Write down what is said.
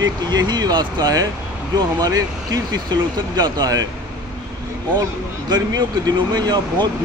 एक यही रास्ता है जो हमारे तीर्थ स्थलों तक जाता है और गर्मियों के दिनों में यहाँ बहुत।